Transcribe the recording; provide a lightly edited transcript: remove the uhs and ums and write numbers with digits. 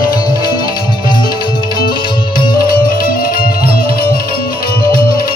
(no speech)